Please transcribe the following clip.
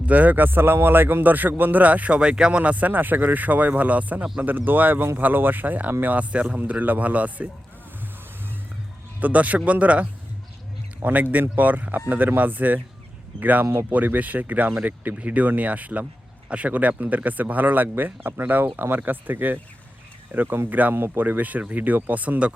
যাই হোক, আসসালামু আলাইকুম দর্শক বন্ধুরা, সবাই কেমন আছেন? আশা করি সবাই ভালো আছেন। আপনাদের দোয়া এবং ভালোবাসায় আমিও আছি, আলহামদুলিল্লাহ ভালো আছি। তো দর্শক বন্ধুরা, অনেক দিন পর আপনাদের মাঝে গ্রাম্য পরিবেশে গ্রামের একটি ভিডিও নিয়ে আসলাম। আশা করি আপনাদের কাছে ভালো লাগবে। আপনারাও আমার কাছ থেকে এরকম গ্রাম্য পরিবেশের ভিডিও পছন্দ।